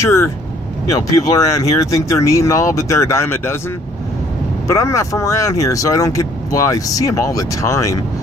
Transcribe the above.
Sure, you know, people around here think they're neat and all, but they're a dime a dozen. But I'm not from around here, so I don't get, well, I see them all the time.